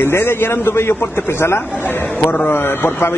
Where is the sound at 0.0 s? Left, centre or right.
Left.